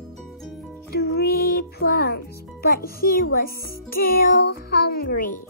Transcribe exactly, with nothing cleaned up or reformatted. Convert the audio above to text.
Three plums, but he was still hungry.